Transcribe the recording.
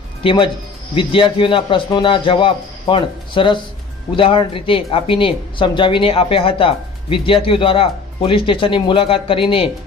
તેમજ વિદ્યાર્થીઓના પ્રશ્નોના જવાબ પણ સરસ ઉદાહરણ રીતે આપીને સમજાવીને આપ્યા હતા. વિદ્યાર્થીઓ દ્વારા પોલીસ સ્ટેશનની મુલાકાત કરીને.